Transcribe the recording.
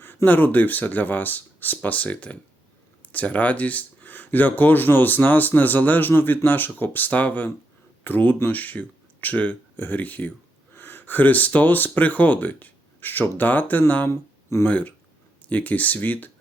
Народився для вас Спаситель. Ця радість для кожного з нас незалежно від наших обставин, труднощів чи гріхів. Христос приходить, щоб дати нам мир, який світ